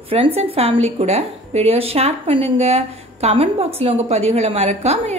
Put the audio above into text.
Friends and family கூட video share பண்ணுங்கள். Comment பாக்ஸில் உங்கள் பதிவுகளை மறக்காமல்.